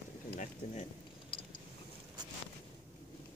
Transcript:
Connecting it.